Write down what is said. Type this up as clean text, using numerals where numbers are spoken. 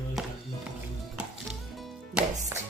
Best.